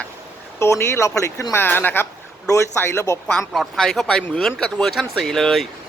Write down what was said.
ตัวนี้เราผลิตขึ้นมานะครับ โดยใส่ระบบความปลอดภัยเข้าไปเหมือนกับเวอร์ชัน4 เลย